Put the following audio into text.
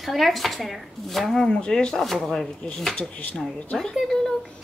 Gaan we daar iets verder? Ja, maar we moeten eerst de appel nog eventjes in stukjes snijden, toch? Mag ik het doen ook?